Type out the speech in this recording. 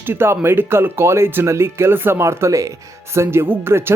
ಪ್ರತಿಷ್ಠಿತ ಮೆಡಿಕಲ್ ಕಾಲೇಜಿನಲ್ಲಿ ಕೆಲಸ ಮಾಡ್ತಲೇ ಸಂಜೆ ಉಗ್ರ.